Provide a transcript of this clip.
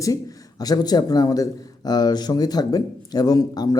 আশা করছি আপনারা আমাদের সঙ্গেই থাকবেন এবং আমরা।